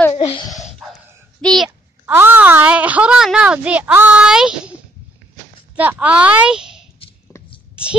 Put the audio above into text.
The I, hold on, no, the I, T.